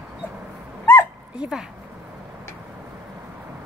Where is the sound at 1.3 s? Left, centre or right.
Centre.